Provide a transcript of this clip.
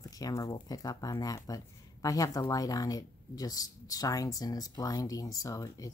The camera will pick up on that, but if I have the light on, it just shines and is blinding, so